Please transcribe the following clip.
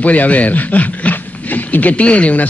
Puede haber y que tiene una